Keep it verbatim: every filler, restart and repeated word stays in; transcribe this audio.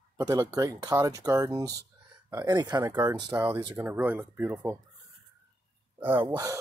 But they look great in cottage gardens, uh, any kind of garden style. These are gonna really look beautiful. Uh,